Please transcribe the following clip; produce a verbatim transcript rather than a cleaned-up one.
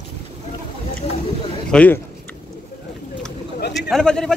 सही है।